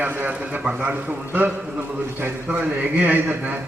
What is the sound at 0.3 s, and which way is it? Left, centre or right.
A man's voice, centre.